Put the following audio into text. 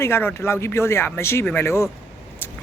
တွေကတော့ဒီလောက်ကြီးပြောစရာမရှိပေမဲ့လို့။